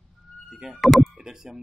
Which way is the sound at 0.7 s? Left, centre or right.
Centre.